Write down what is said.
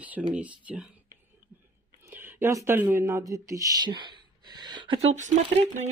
Все вместе. И остальное на 2000. Хотела посмотреть, но не